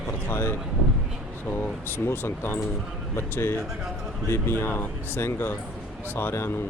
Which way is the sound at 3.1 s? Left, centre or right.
Left.